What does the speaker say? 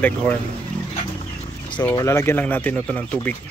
Leghorn. So lalagyan lang natin ito ng tubig.